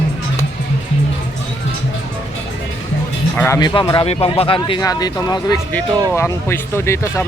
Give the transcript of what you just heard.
Marami pang bakante nga dito mga gawiks. Dito ang pwesto dito sa